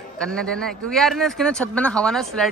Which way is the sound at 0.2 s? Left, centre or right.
Centre.